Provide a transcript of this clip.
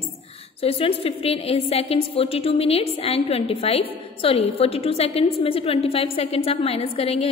So students, 15 seconds, 42 minutes and 25, sorry, 42 seconds में से 25 seconds आप माइनस करेंगे।